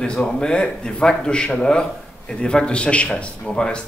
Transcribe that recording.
Désormais des vagues de chaleur et des vagues de sécheresse. On va rester.